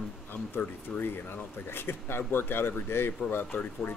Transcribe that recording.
I'm 33, and I don't think I can. I work out every day for about 30, 40